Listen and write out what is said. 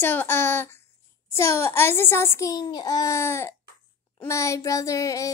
So I was just asking my brother.